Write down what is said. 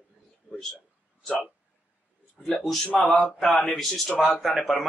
હોઈ શકે. ચાલો, એટલે ઉષ્મા વાહકતા અને વિશિષ્ટ વાહકતા અને પરમાણુ.